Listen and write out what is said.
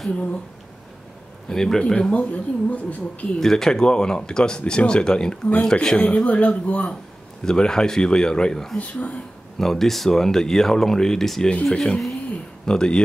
You don't know. Any black? The mouth, I think mouth was okay. Did the cat go out or not? Because it seems like got infection. My cat, I never allowed to go out. It's a very high fever, you're right. That's why. Now this one, the ear, how long already this ear infection? No, the ear.